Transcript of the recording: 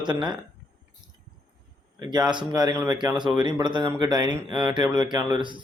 തന്നെ ഗ്യാസും കാര്യങ്ങളും വെക്കാനുള്ള സൗകര്യം. ഇവിടെ തന്നെ നമുക്ക് ഡൈനിങ് ടേബിൾ വെക്കാനുള്ള ഒരു